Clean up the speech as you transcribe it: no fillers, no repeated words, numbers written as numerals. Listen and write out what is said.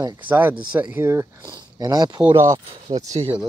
Because I had to sit here and I pulled off, let's see here.